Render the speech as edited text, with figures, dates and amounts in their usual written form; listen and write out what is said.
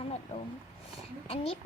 ำอัดลม อันนี้